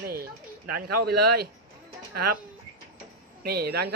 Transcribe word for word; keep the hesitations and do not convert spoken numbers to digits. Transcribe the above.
นี่ดันเข้าไปเลย นะครับ นี่ดัน